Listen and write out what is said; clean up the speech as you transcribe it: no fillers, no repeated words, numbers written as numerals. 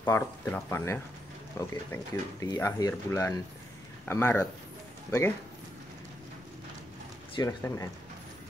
Part 8 ya. Oke, thank you, di akhir bulan Maret. Oke. See you next time and.